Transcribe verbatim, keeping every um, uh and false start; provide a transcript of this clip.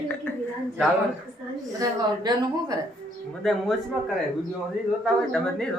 ચાલો. બધા બેનું શું કરે? બધા મોજમાં કરે, વિડીયો નહીં જોતા હોય, તમે નહીં.